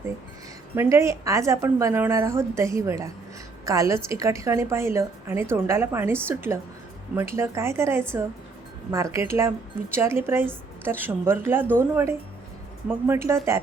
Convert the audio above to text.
मंडळी, आज आपण बनवणार आहोत दहीवडा. कालच एका ठिकाणी पाहिलं आणि तोंडाला पाणीच सुटलं. म्हटलं काय करायचं, मार्केटला विचारली प्राईस तर 100ला 2 वडे. मग म्हटलं त्या.